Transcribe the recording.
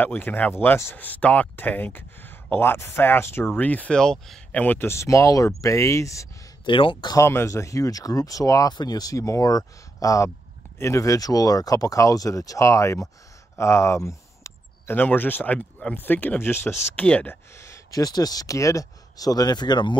We can have less stock tank, a lot faster refill, and with the smaller bays, they don't come as a huge group so often. You'll see more individual or a couple cows at a time. And then I'm thinking of just a skid. So then if you're going to